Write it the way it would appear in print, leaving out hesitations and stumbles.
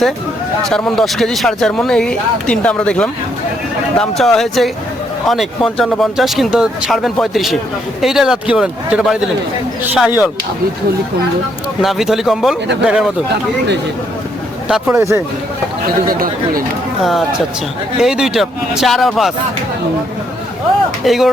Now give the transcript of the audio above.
4 মণ 10 KG, 4.5 মণ, এই তিনটা আমরা দেখলাম। দাম চাওয়া হয়েছে অনেক, 55-50, কিন্তু ছাড়বেন 35-এ। এইটা জাত কি বলেন যেটা বাড়ি দিলেন? শাহিওয়াল। নাভি থলি কম্বল দেখার মতো। দাঁত পড়ে গেছে। আচ্ছা আচ্ছা, এই দুইটা 4 আর 5। এই।